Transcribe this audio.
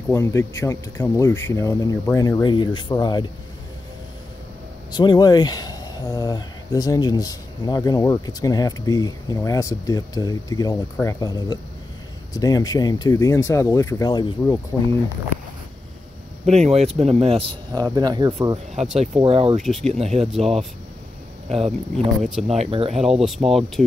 One big chunk to come loose, you know, and then your brand new radiator's fried. So anyway, this engine's not going to work. It's going to have to be, you know, acid dipped to get all the crap out of it. It's a damn shame too. The inside of the lifter valley was real clean. But anyway, it's been a mess. I've been out here for, I'd say, 4 hours just getting the heads off. You know, it's a nightmare. It had all the smog tubes.